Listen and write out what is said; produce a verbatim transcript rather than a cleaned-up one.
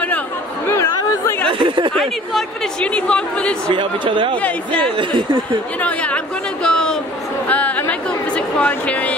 No, Moon, I was like, I, I need vlog footage, you need vlog footage. We help each other out. Yeah, exactly. You know, yeah, I'm gonna go, uh, I might go visit Quan and Carrie.